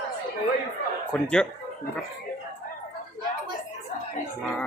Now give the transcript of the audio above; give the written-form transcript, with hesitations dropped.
คนเยอะนะครับ มา